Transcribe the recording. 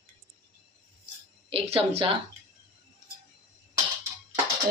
1 चमचा.